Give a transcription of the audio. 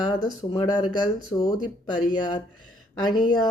சுமடர்கள் சோதிப்பறியார். அணியா.